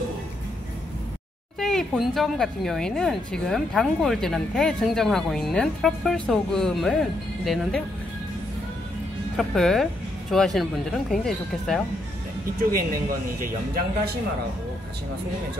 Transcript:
소제이 본점 같은 경우에는 지금 단골들한테 증정하고 있는 트러플 소금을 내는데요. 트러플 좋아하시는 분들은 굉장히 좋겠어요. 네, 이쪽에 있는 건 이제 염장 다시마라고 다시마 소금에.